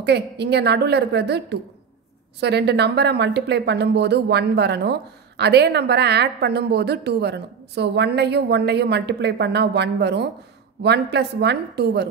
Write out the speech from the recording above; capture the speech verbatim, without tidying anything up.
Okay, இங்கே நடுவில் இருக்கிறது டூ. ஸோ ரெண்டு நம்பரை மல்டிப்ளை பண்ணும்போது ஒன் வரணும், அதே நம்பரை ஆட் பண்ணும்போது டூ வரணும். ஸோ ஒன்னையும் ஒன்னையும் மல்டிப்ளை பண்ணால் ஒன் வரும், one plus one two வரும்.